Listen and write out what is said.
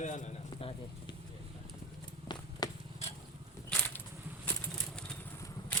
Okay.